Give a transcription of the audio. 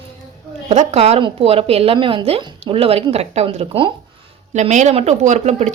அப்போ தான் காரம், உப்பு, உரப்பு எல்லாமே வந்து உள்ள வரைக்கும் கரெக்டாக வந்துருக்கும். இல்லை மேலே மட்டும் உப்பு உரப்புலாம் பிடிச்சி.